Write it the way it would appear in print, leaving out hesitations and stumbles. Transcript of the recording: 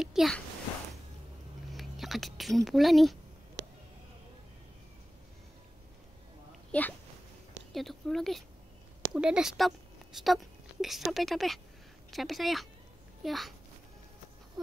Ya. Ya kejatuhan pula nih. Ya. Jatuh pula guys. Udah dah, stop. Stop. Guys, capek saya. Ya.